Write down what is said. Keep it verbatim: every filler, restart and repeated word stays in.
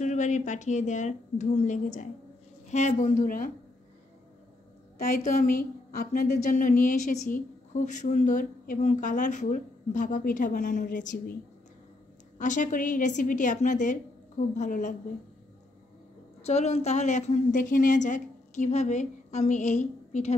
শ্বশুরবাড়ি পাঠিয়ে দেওয়ার ধুম লেগে যায়। হ্যাঁ বন্ধুরা, তাই তো আমি আপনাদের জন্য নিয়ে এসেছি খুব সুন্দর এবং কালারফুল ভাপা পিঠা বানানোর রেসিপি। আশা করি রেসিপিটি আপনাদের খুব ভালো লাগবে। চলুন তাহলে এখন দেখে নেওয়া যাক কিভাবে আমি এই পিঠা।